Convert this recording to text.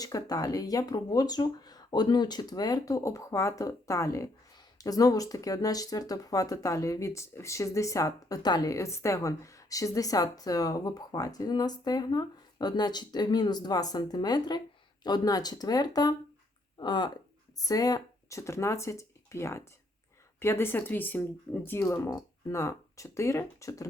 Талії я проводжу 1 четверту обхвату талії. Знову ж таки, 1 четверта обхвату талії від 60 талії, стегон 60 в обхваті у нас стегна, 1, мінус 2 см, 1 четверта це 14,5. 58 ділимо на 4, 14.